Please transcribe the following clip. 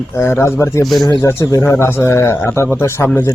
রাজবাড়ি থেকে বের হয়ে যাচ্ছে। বের হয়ে আটার পথের সামনে যে।